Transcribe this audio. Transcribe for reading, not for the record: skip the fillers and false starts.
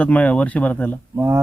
वर्षभरात त्याला?